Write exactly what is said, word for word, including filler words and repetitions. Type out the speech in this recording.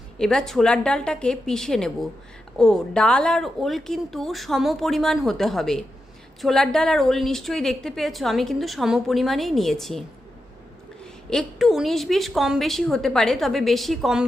এবার ছোলার ডালটাকে পিষে নেব। ও ডাল আর ওল কিন্তু সমপরিমাণ হতে হবে। ছোলার ডাল আর ওল নিশ্চয়ই দেখতে পেয়েছো, আমি কিন্তু সমপরিমাণেই নিয়েছি। একটু উনিশ বিশ কম বেশি হতে পারে, তবে বেশি কম।